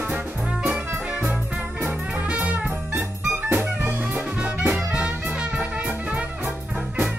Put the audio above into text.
(no speech)